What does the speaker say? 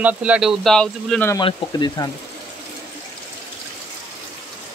ନଥିଲା, ଟିକେ ଉଦା ହଉଛି ବୋଲି, ନହେଲେ ମଣିଷ ପକେଇ ଦେଇଥାନ୍ତେ।